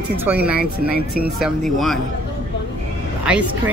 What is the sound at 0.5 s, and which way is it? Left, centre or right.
Speech, right.